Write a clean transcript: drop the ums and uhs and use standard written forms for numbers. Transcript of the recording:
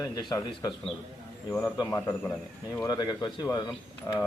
Injection అది తీసుకొచ్చుకున్నారు. మీ ఓనర్తో మాట్లాడుకున్నాను. మీ owner దగ్గరికి వచ్చి ఓనర్.